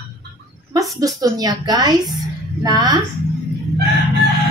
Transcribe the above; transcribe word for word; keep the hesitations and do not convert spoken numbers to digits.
Mas gusto niya guys na.